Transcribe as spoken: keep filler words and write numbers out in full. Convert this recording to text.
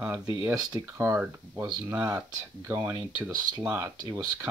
Uh, the S D card was not going into the slot. It was